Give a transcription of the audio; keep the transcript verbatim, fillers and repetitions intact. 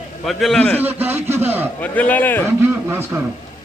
వర్ధిల్లాలి. బీసీల ఐక్యత. వర్ధిల్లాలి. Thank you, నమస్కారం.